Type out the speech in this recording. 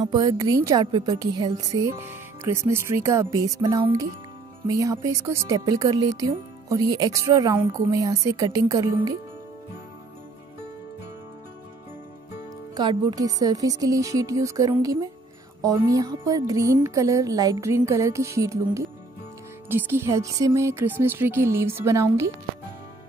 यहाँ पर green chart paper की हेल्प से क्रिसमस ट्री का बेस बनाऊंगी। मैं यहाँ पे इसको स्टेपल कर लेती हूँ और ये एक्स्ट्रा राउंड को मैं यहाँ से कटिंग कर लूँगी। कार्डबोर्ड के सरफेस के लिए शीट यूज़ करूँगी मैं, और मैं यहाँ पर green colour, light green colour की शीट लूँगी जिसकी हेल्प से मैं क्रिसमस ट्री की लीव्स बनाऊंगी।